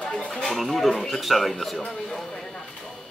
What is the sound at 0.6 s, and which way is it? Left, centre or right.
Speech, centre.